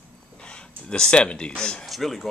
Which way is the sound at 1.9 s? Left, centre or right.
Centre.